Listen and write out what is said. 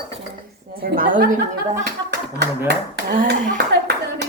제 마음입니다. 어머나 뭐야?